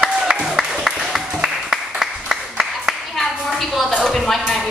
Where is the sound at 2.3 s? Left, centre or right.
Centre.